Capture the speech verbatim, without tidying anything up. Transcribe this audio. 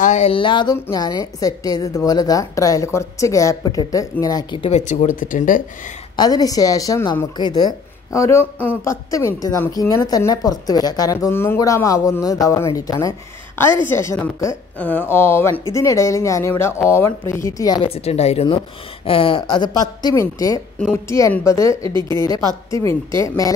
എല്ലാതും ഞാൻ സെറ്റ് ചെയ്ത് ഇതുപോലെ ഇതാ ട്രയൽ കുറച്ച് ഗ്യാപ്പ് ഇട്ടിട്ട് ഇങ്ങനെ ആക്കിയിട്ട് വെച്ച് കൊടുത്തിട്ടുണ്ട്. അതിന് ശേഷം നമുക്കിത് ഒരു പത്ത് മിനിറ്റ് നമുക്ക് ഇങ്ങനെ തന്നെ പുറത്ത് വരിക, കാരണം ഇതൊന്നും കൂടെ ആ മാവൊന്ന് ഇതാവാൻ വേണ്ടിയിട്ടാണ്. അതിന് ശേഷം നമുക്ക് ഓവൻ, ഇതിനിടയിൽ ഞാനിവിടെ ഓവൻ പ്രീഹീറ്റ് ചെയ്യാൻ വെച്ചിട്ടുണ്ടായിരുന്നു. അത് പത്ത് മിനിറ്റ് നൂറ്റി എൺപത് ഡിഗ്രിയിൽ പത്ത് മിനിറ്റ് മേലെ.